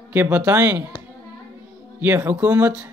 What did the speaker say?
कि बताएं ये हुकूमत।